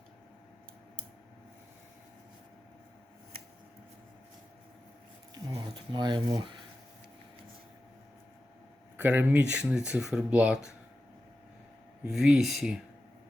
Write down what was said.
От, маємо керамічний циферблат, вісі.